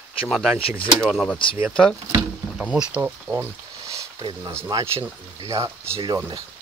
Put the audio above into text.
Чемоданчик зеленого цвета, потому что он предназначен для зеленых.